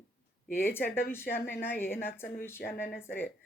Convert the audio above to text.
ఏ చెడ్డ విషయాన్నైనా, ఏ నచ్చని విషయాన్నైనా సరే.